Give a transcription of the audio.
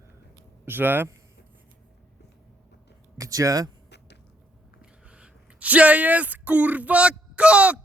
Że? Gdzie? Gdzie jest kurwa kok?